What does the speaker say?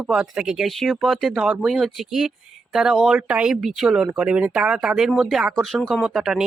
পদার্থ থাকে। গ্যাসীয় পদার্থের ধর্মই হচ্ছে কি, তারা অল টাইম বিচলন করে, মানে তারা তাদের মধ্যে আকর্ষণ ক্ষমতাটা নেই।